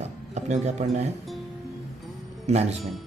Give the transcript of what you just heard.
अपने को क्या पढ़ना है? मैनेजमेंट।